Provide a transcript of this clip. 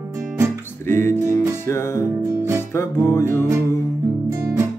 Встретимся с тобою.